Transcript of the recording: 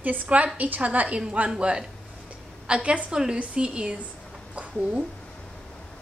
Describe each other in one word. I guess for Lucy is cool.